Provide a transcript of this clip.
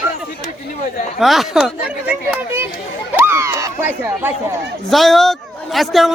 হ্যাঁ। যাই হোক, আজকে।